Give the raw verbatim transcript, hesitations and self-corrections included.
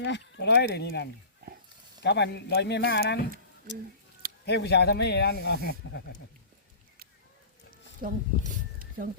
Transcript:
ก็ร้อยเดี๋ยวนี้นั่น กับมันลอยเมียมานั้น ให้ผู้ชายทำไมนั่นครับ สอง สอง.